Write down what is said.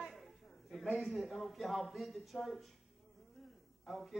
It's amazing. I don't care how big the church. I don't care.